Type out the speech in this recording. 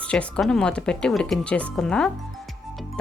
చేసుకొని మూత పెట్టి ఉడికించేసుకుందాం.